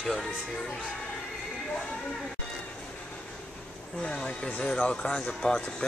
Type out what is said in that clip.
Utility series. Yeah, like I said, all kinds of pots of.